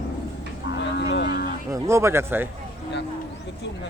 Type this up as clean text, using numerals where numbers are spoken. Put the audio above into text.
เออโง่มาจากไส จากกุชุ่มครับ